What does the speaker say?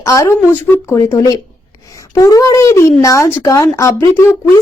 আরও মজবুত করে তোলে। পড়ুয়ারা এদিন নাচ, গান, আবৃত্তি ও কুইজ।